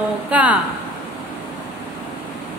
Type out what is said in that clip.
नौका।